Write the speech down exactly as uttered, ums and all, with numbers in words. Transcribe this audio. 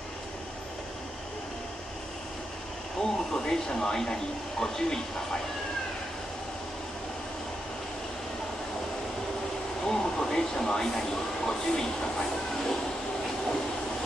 ホームと電車の間にご注意ください。ホームと電車の間にご注意ください。